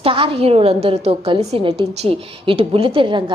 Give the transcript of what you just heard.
Star హీరోలందరితో కలిసి నటించి ఇటు బుల్లితెర.